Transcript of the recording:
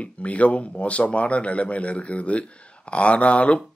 மிகவும் மோசமான நிலைமையில் இருக்கிறது. ஆனாலும்